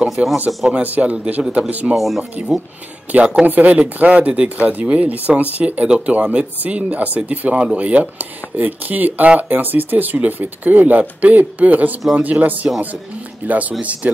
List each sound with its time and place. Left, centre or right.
0.0 s speech: centre
0.5 s speech: centre
0.8 s speech: right
2.0 s speech: centre
3.1 s speech: right
3.4 s speech: right
3.7 s speech: right